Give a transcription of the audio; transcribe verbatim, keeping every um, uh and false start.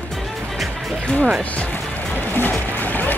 Gosh.